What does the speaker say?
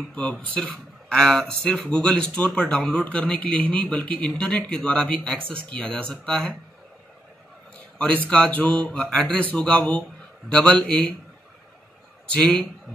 सिर्फ Google store पर download करने के लिए ही नहीं बल्कि इंटरनेट के द्वारा भी एक्सेस किया जा सकता है। और इसका जो एड्रेस होगा वो AAJ।